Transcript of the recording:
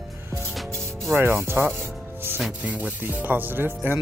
Right on top. Same thing with the positive and